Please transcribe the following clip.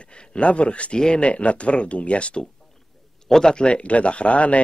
na vrh stijene na tvrdu mjestu. Odatle gleda hrane.